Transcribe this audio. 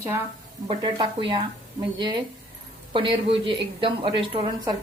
Butter टाकूया, म्हणजे पनीर भुर्जी एकदम रेस्टॉरंटसारखी.